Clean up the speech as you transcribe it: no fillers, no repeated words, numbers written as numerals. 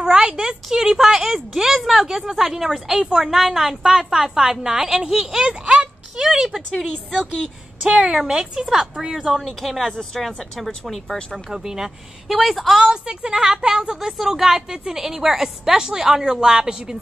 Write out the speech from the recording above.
Right, this cutie pie is Gizmo. Gizmo's ID number is A4995559, and he is a cutie patootie silky terrier mix. He's about 3 years old, and he came in as a stray on September 21st from Covina. He weighs all of 6.5 pounds, so this little guy fits in anywhere, especially on your lap, as you can